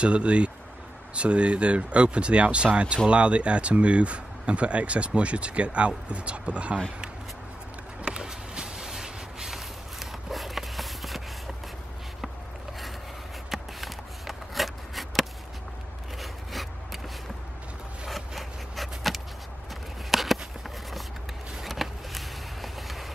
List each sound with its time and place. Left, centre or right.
0.0 s speech: right
8.0 s a sound: centre
13.5 s shuffling cards: centre
16.2 s rub: centre
18.0 s a sound: centre
21.5 s vehicle: centre